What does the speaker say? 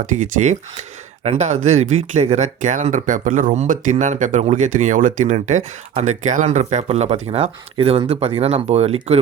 பற்றிக்கிச்சு. ரெண்டாவது, வீட்டில் இருக்கிற கேலண்டர் பேப்பரில் ரொம்ப தின்னான பேப்பர், உங்களுக்கே தெரியும் எவ்வளோ தின்னுன்ட்டு. அந்த கேலண்டர் பேப்பரில் பார்த்தீங்கன்னா இது வந்து பார்த்திங்கன்னா நம்ம லிக்விட்.